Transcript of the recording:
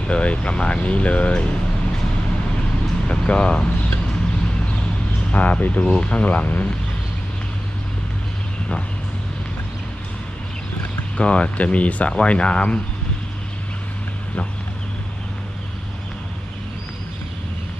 เลยประมาณนี้เลย แล้วก็ พาไปดูข้างหลัง เนาะ ก็จะมีสระว่ายน้ำ เนาะ